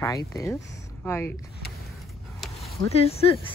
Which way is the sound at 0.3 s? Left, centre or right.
Centre.